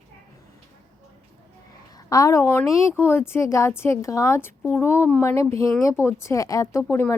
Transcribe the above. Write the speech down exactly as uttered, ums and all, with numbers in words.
আর অনেক হয়েছে গাছে, গাছ পুরো মানে ভেঙে পড়ছে এত পরিমাণ।